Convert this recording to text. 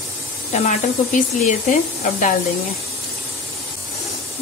टमाटर को पीस लिए थे, अब डाल देंगे।